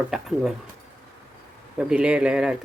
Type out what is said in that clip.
அங்கே எப்படி லேயர் லேயராக இருக்குது.